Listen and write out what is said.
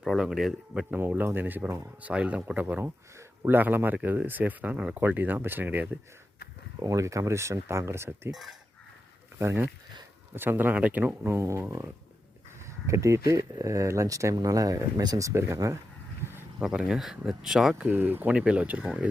Problem கிடையாது. But நம்ம உள்ளே வந்து என்ன செய்ய போகிறோம், சாயில் தான் கொட்ட போகிறோம். உள்ளே அகலமாக இருக்கிறது சேஃப் தான், நல்ல குவாலிட்டி தான், பிரச்சனை கிடையாது. உங்களுக்கு கம்ப்ரெஷன் தாங்குகிற சக்தி பாருங்கள். சந்தனம் அடைக்கணும், இன்னும் கட்டிட்டு லன்ச் டைம்னால மேசன்ஸ் போயிருக்காங்க. பாருங்கள், இந்த சாக்கு கோணிப்பையில் வச்சுருக்கோம்.